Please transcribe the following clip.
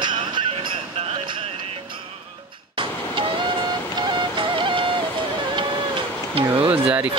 यो जारी।